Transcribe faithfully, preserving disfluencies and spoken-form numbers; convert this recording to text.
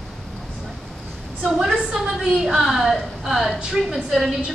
So what are some of the uh, uh, treatments that a nature